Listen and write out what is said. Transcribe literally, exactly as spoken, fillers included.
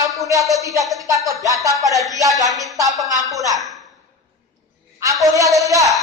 Ampuni atau tidak ketika kau datang pada dia dan minta pengampunan? Ampuni atau tidak?